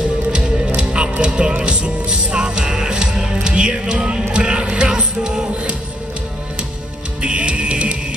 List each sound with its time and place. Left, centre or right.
0.7 s music: centre
7.2 s music: right